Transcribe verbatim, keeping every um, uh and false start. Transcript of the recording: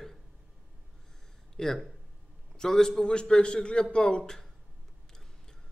Yeah. So this movie is basically about.